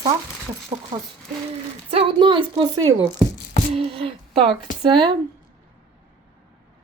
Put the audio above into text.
Зараз показую. Це одна із посилок. Так, це.